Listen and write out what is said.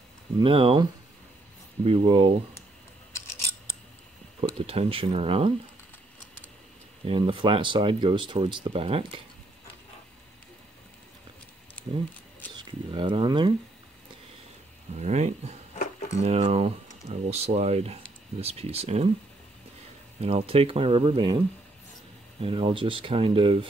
Now we will put the tensioner on, and the flat side goes towards the back. Okay, screw that on there. Alright, now I will slide this piece in, and I'll take my rubber band and I'll just kind of